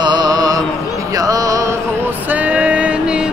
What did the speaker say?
या हुसैन।